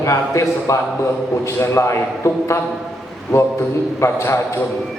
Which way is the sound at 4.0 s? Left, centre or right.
Left.